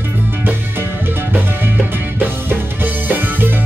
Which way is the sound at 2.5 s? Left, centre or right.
Right.